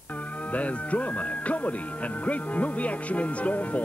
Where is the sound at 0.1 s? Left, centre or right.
Left.